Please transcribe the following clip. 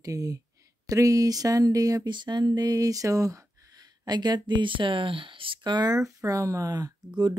23, Sunday. Happy Sunday. So I got this scarf from Good.